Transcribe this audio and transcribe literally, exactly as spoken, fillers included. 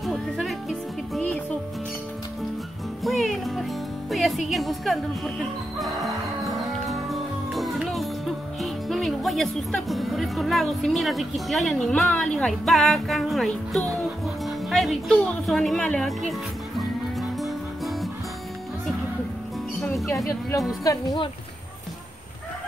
Usted sabe qué, qué te hizo. Bueno, pues voy a seguir buscándolo porque, porque no, no, no me lo vaya a asustar, porque por estos lados, si mira, Riquiti, hay animales, hay vacas, hay tucos, hay de todos esos animales aquí. Así que pues, no me queda de otro lado buscar mejor.